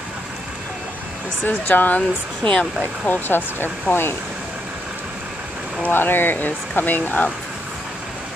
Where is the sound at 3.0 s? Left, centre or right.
Left.